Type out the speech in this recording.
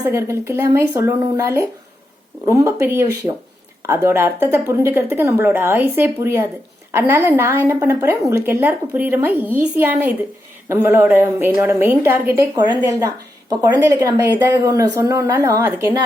வாசகர்களுக்கு எல்லாமே சொல்லணும்னாலே ரொம்ப பெரிய விஷயம். அதோட அர்த்தத்தை புரிஞ்சுக்கிறதுக்கு நம்மளோட ஆயுசே புரியாது. அதனால நான் என்ன பண்ண போறேன், உங்களுக்கு எல்லாருக்கும் புரியுற மாதிரி ஈஸியான இது. என்னோட மெயின் டார்கெட்டே குழந்தைகள் தான். இப்போ குழந்தைகளுக்கு நம்ம எதை ஒன்று சொன்னோம்னாலும் அதுக்கு என்ன